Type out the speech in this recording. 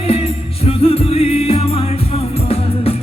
শুধু তুই আমার সম্বল।